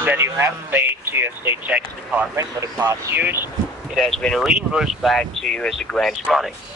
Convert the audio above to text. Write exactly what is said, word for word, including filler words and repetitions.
That you have paid to your state tax department for the past years, it has been reimbursed back to you as a grant money.